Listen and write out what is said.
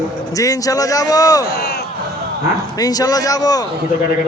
জি ইনশাল্লাহ যাবো। হ্যাঁ, ইনশাল্লাহ যাবো। দেখি তো।